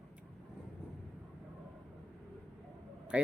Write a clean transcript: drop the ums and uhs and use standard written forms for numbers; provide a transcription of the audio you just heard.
Kay.